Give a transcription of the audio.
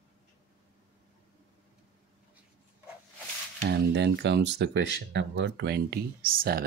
And then comes the question number 27.